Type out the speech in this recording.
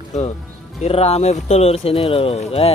Tuh, ini rame betul lur sini lur.